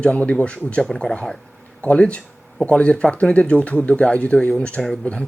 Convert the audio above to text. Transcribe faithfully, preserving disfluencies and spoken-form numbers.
জন্মদিবস উদযাপন করা হয়। কলেজ ও কলেজের প্রাক্তনীদের যৌথ উদ্যোগে আয়োজিত এই অনুষ্ঠানের উদ্বোধন।